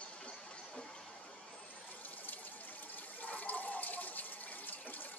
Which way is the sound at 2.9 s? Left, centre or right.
Left.